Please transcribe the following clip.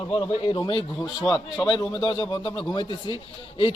বড় ভাই এই রুমে শোয়াত, সবাই রুমে দরজা বন্ধ, আমরা ঘুমাইতেছি। এই।